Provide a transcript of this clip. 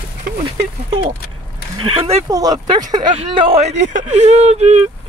When they pull up, they're going to have no idea. Yeah, dude.